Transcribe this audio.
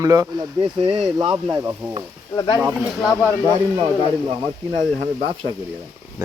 এলা বেচে লাভ নাই বাপু। বাড়ির জিনিস লাভ আর দাঁড়িয়ে লাভ, দাঁড়িয়ে লাভ। আমার কিনা আমি ব্যবসা করি এরা।